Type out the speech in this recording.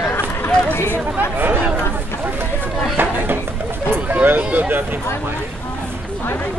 All right, let's go, Jackie.